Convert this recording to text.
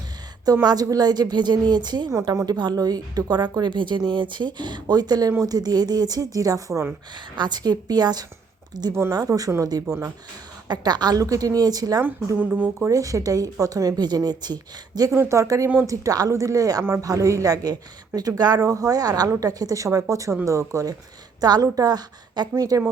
তো মাছগুলো এই যে ভেজে নিয়েছি, মোটামুটি ভালোই একটু কড়া করে ভেজে নিয়েছি। ওই তেলের মধ্যে দিয়ে দিয়েছি জিরা ফোড়ন। আজকে পেঁয়াজ দিব না, রসুনও দিব না। একটা আলু কেটে নিয়েছিলাম ডুমু ডুমু করে, সেটাই প্রথমে ভেজে নিচ্ছি। যে কোনো তরকারির মধ্যে একটু আলু দিলে আমার ভালোই লাগে, মানে একটু গাঢ় হয় আর আলুটা খেতে সবাই পছন্দও করে। তো আলুটা 1 মিনিটের মতো।